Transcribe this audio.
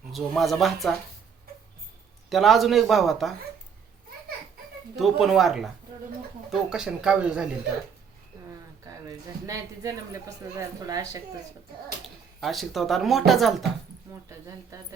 जो माझा भाचा, त्याला अजून एक भाऊ होता, तो पण वारला. तो कशाने कावीळ झाली त्याला. हा, काय वेळ झाली नाही, ते जन्मल्यापासून जरा थोडा अशक्तच होता. अशक्त होता आणि मोठा झालता. मोठा झालता.